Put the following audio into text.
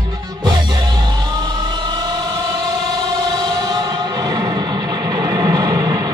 Break it up!